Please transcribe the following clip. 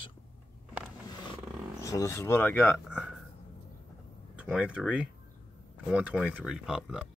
So this is what I got. 23 and 123 popping up.